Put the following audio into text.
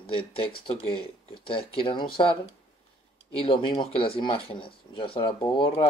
texto que ustedes quieran usar, y los mismos que las imágenes. Yo hasta la puedo borrar.